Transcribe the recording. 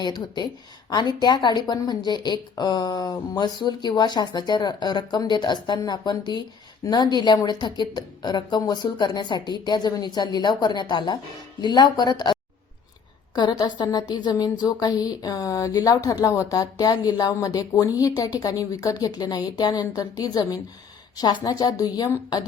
येत होते आणि त्या काळी पण म्हणजे एक महसूल किंवा शासनाच्या रक्कम देत असताना पण ती न दिल्यामुळे थकीत रक्कम वसूल करण्यासाठी त्या जमिनीचा लिलाव करण्यात आला. लिलाव करत करत असताना ती जमीन जो काही लिलाव ठरला होता, त्या लिलावमध्ये कोणीही त्या ठिकाणी विकत घेतले नाही. त्यानंतर ती जमीन शासनाच्या दुय्यम.